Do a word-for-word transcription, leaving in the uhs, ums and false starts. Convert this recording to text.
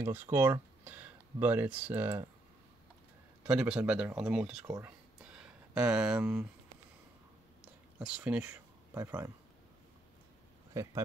Score, but it's uh, twenty percent better on the multi-score. Um, let's finish PyPrime. Okay, Pi.